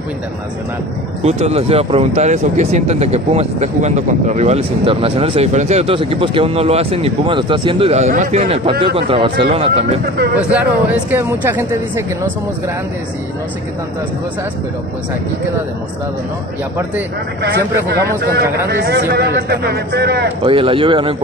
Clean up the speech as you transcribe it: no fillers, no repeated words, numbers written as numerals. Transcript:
Internacional. Justo les iba a preguntar eso, ¿qué sienten de que Pumas esté jugando contra rivales internacionales? A diferencia de otros equipos que aún no lo hacen y Pumas lo está haciendo, y además tienen el partido contra Barcelona también. Pues claro, es que mucha gente dice que no somos grandes y no sé qué tantas cosas, pero pues aquí queda demostrado, ¿no? Y aparte, siempre jugamos contra grandes y siempre les ganamos. Oye, la lluvia no importa.